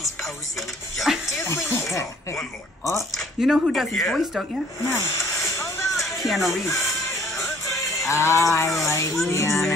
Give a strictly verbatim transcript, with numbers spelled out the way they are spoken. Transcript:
He's posing. Duke, we need Hold on, one more. Oh. You know who does his voice, don't you? No. Keanu Reeves. I like Keanu.